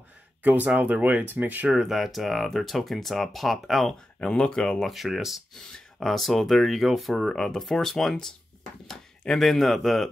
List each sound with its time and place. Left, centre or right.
0.4 s speech: right
1.8 s speech: centre
4.2 s speech: left
4.8 s speech: centre
5.5 s speech: centre
7.2 s speech: centre